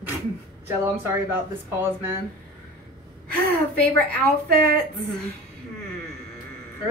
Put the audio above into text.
Jello, I'm sorry about this pause, man. Favorite outfits? Mm-hmm.